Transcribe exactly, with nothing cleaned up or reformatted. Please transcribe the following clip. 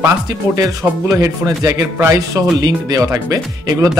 পাঁচটি পোর্টের সবগুলো হেডফোনের জ্যাকের প্রাইস সহ লিঙ্ক দেওয়া থাকবে। এগুলোর।